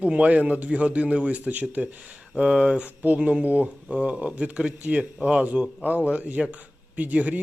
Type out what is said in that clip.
Має на 2 години вистачити в повному відкритті газу, але як підігріти.